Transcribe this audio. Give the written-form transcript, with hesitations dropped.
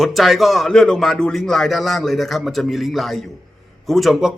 สนใจก็เลื่อนลงมาดูลิงก์ไลน์ด้านล่างเลยนะครับ มันจะมีลิงก์ไลน์อยู่ คุณผู้ชมก็